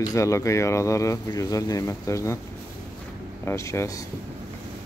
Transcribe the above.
Biz də əlaqə yaradarıq bu gözəl nemətlərdən hər kəs.